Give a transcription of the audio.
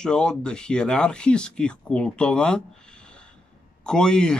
Od hijerarhijskih kultova koji